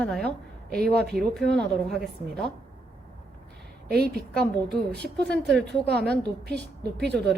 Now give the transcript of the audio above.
A와 B로 표현하도록 하겠습니다. A, B 값 모두 10%를 초과하면 높이 조절을.